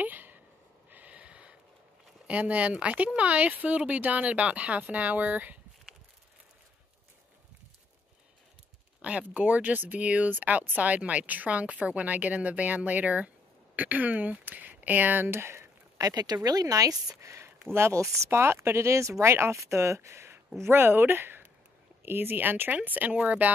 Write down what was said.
And then I think my food will be done in about half an hour. I have gorgeous views outside my trunk for when I get in the van later. And I picked a really nice level spot, but it is right off the road, easy entrance, and we're about